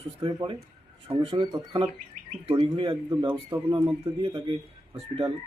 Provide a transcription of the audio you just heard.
অসুস্থ হয়ে পড়ে। সঙ্গে সঙ্গে তৎক্ষণাৎ খুব তড়িঘড়ি একদম ব্যবস্থাপনার মধ্যে দিয়ে তাকে হসপিটাল।